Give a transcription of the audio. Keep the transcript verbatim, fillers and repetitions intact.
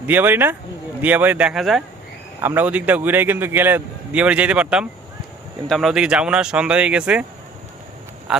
দিয়াবাড়ি না, দিয়াবাড়ি দেখা যায়। আমরা ওদিকটা ঘুরে কিন্তু গেলে দিয়াবাড়ি যেতে পারতাম, কিন্তু আমরা ওদিকে যাবো না, সন্ধ্যা হয়ে গেছে।